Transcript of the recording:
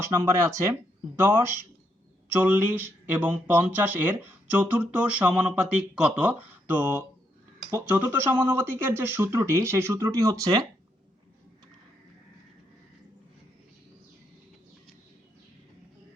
নম্বরে আছে 10, 40 এবং 50 এর চতুর্থ সমানুপাতিক কত? তো চতুর্থ সমানুপাতিকের যে সূত্রটি, সেই সূত্রটি হচ্ছে